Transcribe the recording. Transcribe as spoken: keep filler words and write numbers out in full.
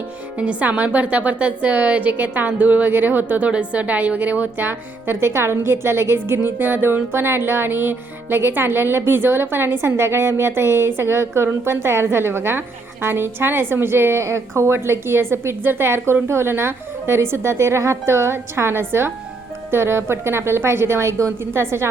म्हणजे सामान भरता भरताच जे काही तांदूळ वगैरे होतं, थोडंसं डाळी वगैरे होत्या, तर ते काढून घेतलं. लगेच गिरणीतनं दळून पण आणलं आणि लगेच आणलं आणलं भिजवलं पण. आणि संध्याकाळी आम्ही आता हे सगळं करून पण तयार झालं बघा. आणि छान आहे असं, म्हणजे खाऊ वाटलं की असं पीठ जर तयार करून ठेवलं ना तरीसुद्धा ते राहतं छान असं. तर पटकन आपल्याला पाहिजे तेव्हा एक दोन तीन तासाच्या.